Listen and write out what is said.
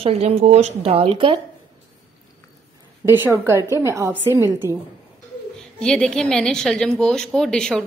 शलजम गोश्त डालकर डिश आउट करके मैं आपसे मिलती हूँ। ये देखिए, मैंने शलजम गोश्त को डिश आउट।